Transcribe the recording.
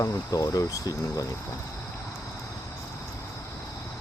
또 어려울 수 있는 거니까.